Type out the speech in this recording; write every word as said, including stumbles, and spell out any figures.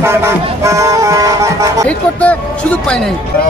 Hit করতে সুযোগ পাই নাই।